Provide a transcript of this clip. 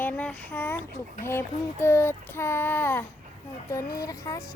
นะคะ ลูกแพะเพิ่งเกิดค่ะ ตัวนี้นะคะ